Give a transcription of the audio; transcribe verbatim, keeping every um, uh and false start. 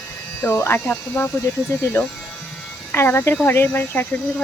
তো আর ঠাকুমা পুজো টুজো দিল। আর আমাদের ঘরের মানে শাশুড়ির ঘর।